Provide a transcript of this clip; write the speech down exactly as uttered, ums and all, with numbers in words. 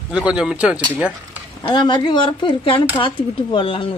இது கொஞ்சம் மிச்சம் வச்சுட்டீங்க. அதான் மறுபடியும் உரப்பு இருக்கான்னு பார்த்துக்கிட்டு போடலான்னு.